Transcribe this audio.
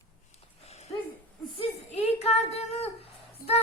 Siz ilk aldığınızda.